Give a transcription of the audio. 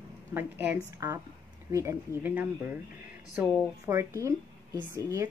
Mag-ends up with an even number. So, 14, is it?